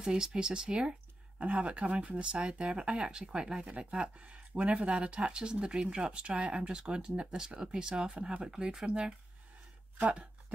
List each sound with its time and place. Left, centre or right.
0.0 s speech: centre